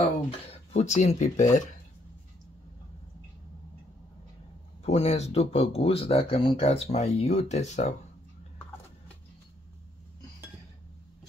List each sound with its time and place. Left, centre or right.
0.3 s speech: left
4.8 s speech: left